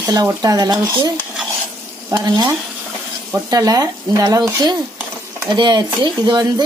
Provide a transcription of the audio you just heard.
இதில் ஒட்டாத அளவுக்கு பாருங்க, ஒட்டலை இந்த அளவுக்கு ரெடி ஆயிடுச்சு. இது வந்து.